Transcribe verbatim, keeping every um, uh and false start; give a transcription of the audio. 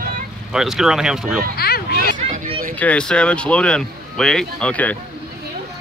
All right, let's get around the hamster wheel. Okay, Savage, load in. Wait, okay.